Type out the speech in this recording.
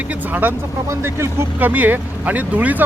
की झाडांचं प्रमाण देखील खूप कमी आहे आणि धुळीचा.